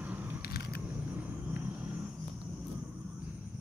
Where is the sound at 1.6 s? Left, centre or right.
Centre.